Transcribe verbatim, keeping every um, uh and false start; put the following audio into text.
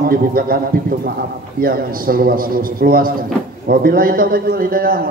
Dibukakan pintu maaf yang seluas-luasnya. Wabillahi taufiq wal hidayah.